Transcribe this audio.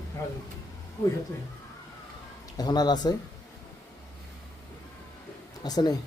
ওই হাতে। এখন আর আছে? আছে নেই?